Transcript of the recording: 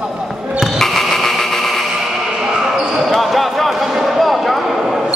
John, John, John, come get the ball, John.